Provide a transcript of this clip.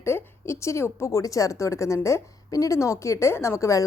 ഇച്ചിരി ഉപ്പ് കൂടി ചേർത്ത് കൊടുക്കുന്നുണ്ട്. പിന്നീട് നോക്കിയിട്ട് നമുക്ക് വെള്ളം